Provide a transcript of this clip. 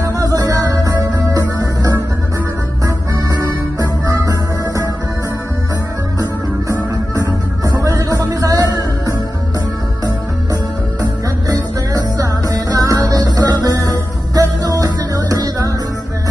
Más allá. Como dice compa Misael. Qué tristeza me da de saber que tú sí me olvidaste.